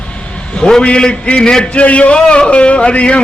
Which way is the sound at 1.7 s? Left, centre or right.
Left.